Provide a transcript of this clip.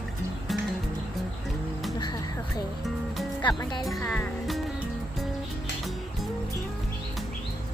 นะคะ โอเค กลับมาได้เลยค่ะ